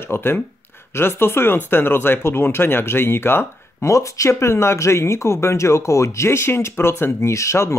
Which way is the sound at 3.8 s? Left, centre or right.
Left.